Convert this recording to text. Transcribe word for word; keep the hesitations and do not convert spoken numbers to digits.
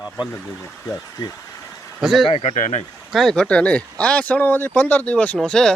આ પંદર દિવસ ત્યાર હજી કાંઈ ઘટે નહીં. કાંઈ ઘટે નહીં. આ સણો હજી પંદર દિવસનો છે.